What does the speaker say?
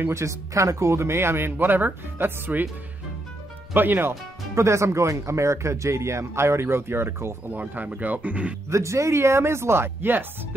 Which is kind of cool to me. I mean, whatever. That's sweet. But you know, for this, I'm going America JDM. I already wrote the article a long time ago. The JDM is life. Yes,